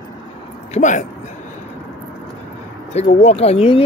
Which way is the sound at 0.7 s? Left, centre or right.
Left.